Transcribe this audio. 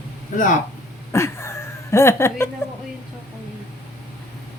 Wala. Uy, naman ko yung chocolate.